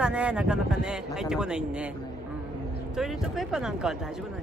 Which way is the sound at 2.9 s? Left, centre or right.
Centre.